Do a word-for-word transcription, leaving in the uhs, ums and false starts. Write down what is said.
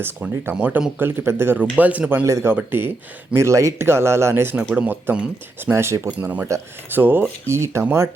చేసుకోండి. టమాటా ముక్కలకి పెద్దగా రుబ్బాల్సిన పని లేదు కాబట్టి మీరు లైట్గా అలా అలా అనేసినా కూడా మొత్తం స్మాష్ అయిపోతుంది అనమాట. సో ఈ టమాటా.